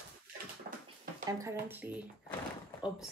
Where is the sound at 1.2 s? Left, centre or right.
Centre.